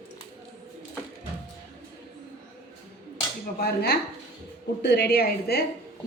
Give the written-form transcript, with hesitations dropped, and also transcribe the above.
இப்போ பாருங்கள், புட்டு ரெடி ஆகிடுது.